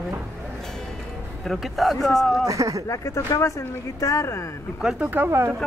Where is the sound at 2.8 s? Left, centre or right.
Left.